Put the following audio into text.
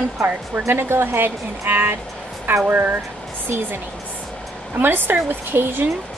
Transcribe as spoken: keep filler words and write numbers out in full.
Part, we're gonna go ahead and add our seasonings. I'm gonna start with Cajun.